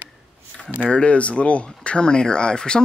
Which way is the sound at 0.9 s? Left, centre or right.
Left.